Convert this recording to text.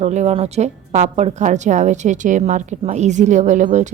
લેવાનો છે. પાપડ ખાર જે આવે છે, જે માર્કેટમાં ઇઝીલી અવેલેબલ છે.